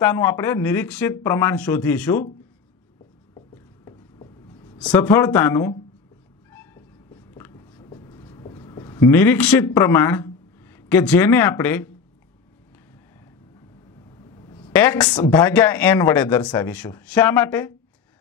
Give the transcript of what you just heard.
આપણે નિરીક્ષિત પ્રમાણ શોધીશું. સફળતાનું નિરીક્ષિત પ્રમાણ કે જેને આપણે એક્સ ભાગ્યા એન વડે દર્શાવીશું. શા માટે?